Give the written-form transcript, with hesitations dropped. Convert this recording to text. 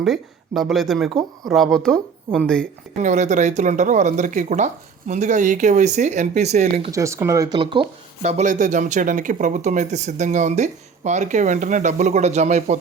డబ్బులు అయితే మీకు రాబోతూ ఉంది. ఎవరైతే రైతులు ఉంటారో వారందరికీ కూడా ముందుగా eKYC, NPCI link చేసుకున్న రైతులకు డబ్బులు అయితే జమ చేయడానికి ప్రభుత్వం అయితే సిద్ధంగా ఉంది. వారికే వెంటనే డబ్బులు కూడా జమ అయిపోతాయి.